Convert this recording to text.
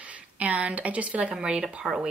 And I just feel like I'm ready to part ways.